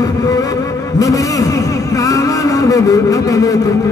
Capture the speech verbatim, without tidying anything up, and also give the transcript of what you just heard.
Lamara.